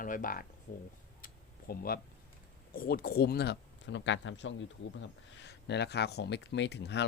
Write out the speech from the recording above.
500 บาทโอ้โห ผมว่า โคตรคุ้มนะครับสำหรับการทำช่อง YouTube นะครับ ในราคาของไม่ถึง